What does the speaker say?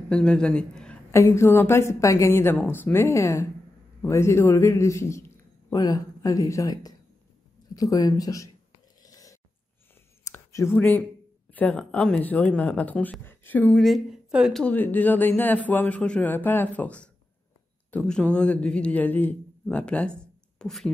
Plein de belles années. Avec une en paille, c'est pas gagné d'avance, mais on va essayer de relever le défi. Voilà, allez, j'arrête. J'attends quand même me chercher. Je voulais faire... Ah, mais c'est horrible, ma tronche. Je voulais faire le tour des jardins une à la fois, mais je crois que je n'aurais pas la force. Donc je demanderai aux de vie d'y aller à ma place pour filmer.